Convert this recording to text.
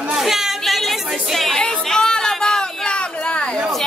Needless to say, it's all about glam life.